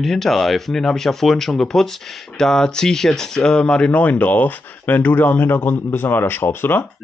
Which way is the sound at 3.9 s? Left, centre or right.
Left.